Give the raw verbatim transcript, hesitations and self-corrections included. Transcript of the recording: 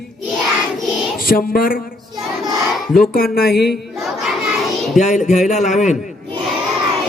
शंभर लोकांनाही द्यायला घ्यायला लावेल.